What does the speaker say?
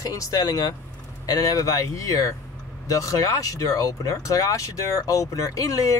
Instellingen. En dan hebben wij hier de garagedeuropener. Garagedeuropener inleren.